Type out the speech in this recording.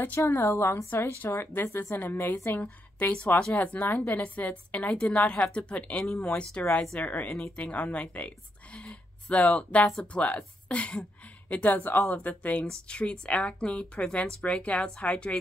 Let y'all know, long story short, this is an amazing face wash. It has 9 benefits, and I did not have to put any moisturizer or anything on my face. So that's a plus. It does all of the things. Treats acne, prevents breakouts, hydrates.